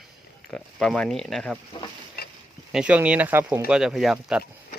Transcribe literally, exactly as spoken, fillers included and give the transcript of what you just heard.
ก็ประมาณนี้นะครับ ในช่วงนี้นะครับผมก็จะพยายามตัด